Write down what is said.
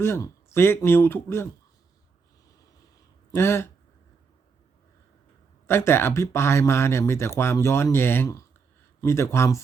เรื่อง fake news ทุกเรื่อง นะ ตั้งแต่อภิปรายมาเนี่ยมีแต่ความย้อนแย้ง มีแต่ความ